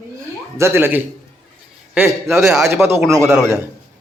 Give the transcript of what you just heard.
जा तिला की. हे जाऊ दे, अजिबात उघडू नको दरवाजा.